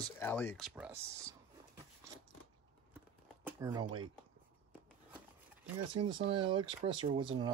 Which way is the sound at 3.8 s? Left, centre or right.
Centre.